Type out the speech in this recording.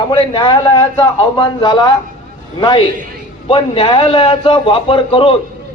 त्यामुळे न्यायालयाचा अवमान झाला नाही, पण न्यायालयाचा वापर करून.